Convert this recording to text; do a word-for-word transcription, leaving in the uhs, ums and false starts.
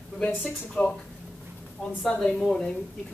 We went six o'clock on Sunday morning. You can